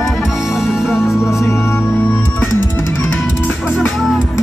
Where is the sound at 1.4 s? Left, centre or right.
Left.